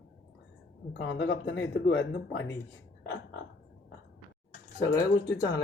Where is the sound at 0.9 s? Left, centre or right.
Left.